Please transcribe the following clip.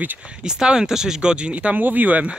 I stałem te 6 godzin i tam łowiłem.